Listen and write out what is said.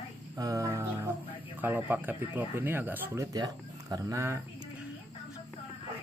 Kalau pakai flip-flop ini agak sulit ya, karena